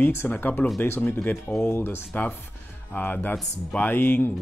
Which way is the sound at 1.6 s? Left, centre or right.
Left.